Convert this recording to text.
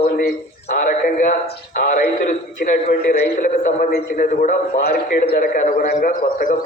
ఉంది. ఆ రకంగా ఆ రైతులు ఇచ్చినటువంటి రైతులకు సంబంధించినది కూడా మార్కెట్ ధరకు అనుగుణంగా కొత్తగా.